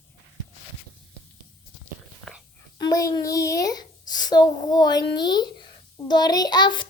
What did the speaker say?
Мені сьогодні дори.